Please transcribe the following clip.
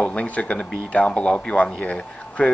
Links are going to be down below if you want to hear clear.